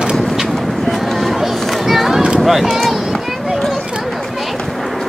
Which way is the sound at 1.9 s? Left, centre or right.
Centre.